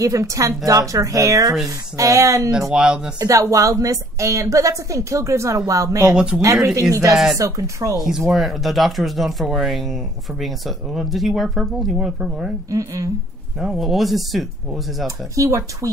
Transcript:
Give him 10th Doctor hair frizz, and that wildness. That wildness, and but that's the thing. Kilgrave's not a wild man. But what's weird is everything he does is so controlled. He's wearing the Doctor was known for being a. Well, did he wear purple? He wore purple, right? Mm-mm. No. What was his suit? What was his outfit? He wore tweed.